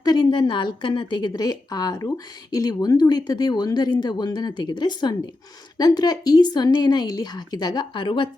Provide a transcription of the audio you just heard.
10ರಿಂದ 4ನ್ನು ತೆಗೆದರೆ 6, ಇಲ್ಲಿ 1 ಉಳಿತದೆ. 1ರಿಂದ 1ನ್ನು ತೆಗೆದರೆ 0. ನಂತರ ಈ 0ನ ಇಲ್ಲಿ ಹಾಕಿದಾಗ 60.